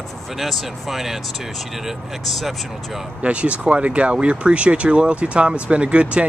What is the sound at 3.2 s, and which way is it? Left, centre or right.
Speech, right.